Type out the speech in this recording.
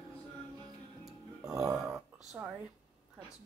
Sorry. Had some.